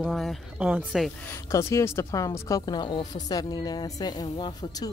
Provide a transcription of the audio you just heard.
Going on sale. Because here's the Palmer's coconut oil for 79 cents and one for 2.